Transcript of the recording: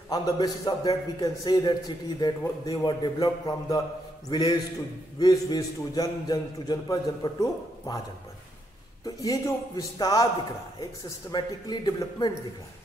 On the basis of that we can say that city that they were developed from the village to village, village to Jan, Jan to Janpad, Janpad to Mahajanapada. तो ये जो विस्तार दिख रहा है, एक systematically development दिख रहा है।